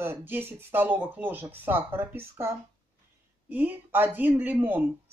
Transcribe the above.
10 столовых ложек сахара песка и 1 лимон.